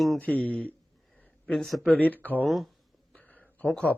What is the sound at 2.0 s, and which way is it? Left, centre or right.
Speech, left.